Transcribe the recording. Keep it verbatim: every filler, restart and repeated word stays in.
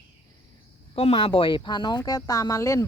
ก็มาบ่อย พาน้องแก้วตามาเล่น